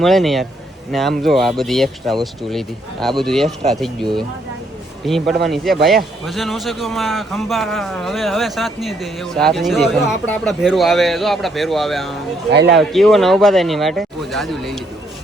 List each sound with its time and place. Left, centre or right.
0.0 s speech: centre
12.5 s a man's voice: right
12.7 s speech: centre